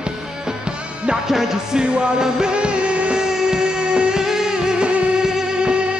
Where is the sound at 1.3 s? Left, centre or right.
Centre; by 3.2 s right.